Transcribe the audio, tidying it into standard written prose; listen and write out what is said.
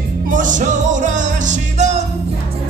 모셔오라 하시던.